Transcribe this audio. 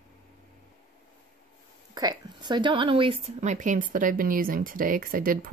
Okay, so I don't want to waste my paints that I've been using today because I did pour